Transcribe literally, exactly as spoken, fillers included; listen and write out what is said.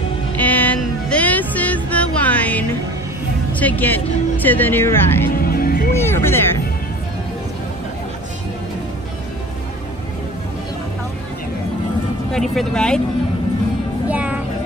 And this is the line to get to the new ride. Way over there. Ready for the ride? Yeah.